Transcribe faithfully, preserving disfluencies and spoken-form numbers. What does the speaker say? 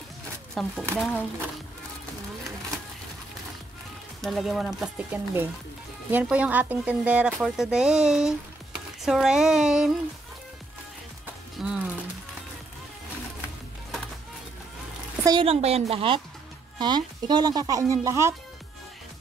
Sampu daw. Lalagyan mo ng plastic yan, be. Yan po yung ating tindera for today. Surain. Mm. Sa'yo lang ba yan lahat? Ha? Ikaw lang kakain yan lahat?